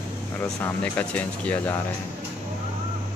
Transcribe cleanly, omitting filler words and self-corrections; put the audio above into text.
और वो सामने का चेंज किया जा रहा है।